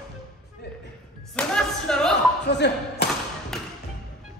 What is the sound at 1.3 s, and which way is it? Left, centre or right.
Clapping, centre.